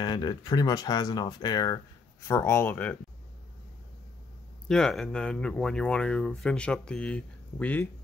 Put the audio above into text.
And it pretty much has enough air for all of it. Yeah, and then when you want to finish up the Wii,